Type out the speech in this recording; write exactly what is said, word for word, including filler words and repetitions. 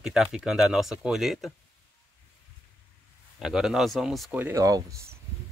Aqui tá ficando a nossa colheita. Agora nós vamos colher ovos.